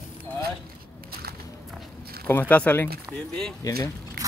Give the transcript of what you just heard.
¿Cómo estás, Solín? Bien, bien. Bien, bien.